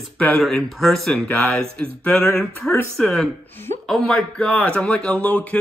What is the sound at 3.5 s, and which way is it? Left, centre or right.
Speech, left.